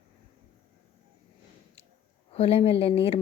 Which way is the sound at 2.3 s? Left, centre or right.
Left.